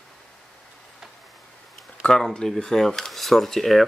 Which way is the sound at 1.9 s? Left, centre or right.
Centre.